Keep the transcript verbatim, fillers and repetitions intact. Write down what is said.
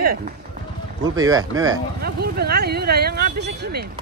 Google Pay 왜? 매왜? 아, Google Pay ང ཡོད ར ཡང ང པེ ས ཁྱི མེད།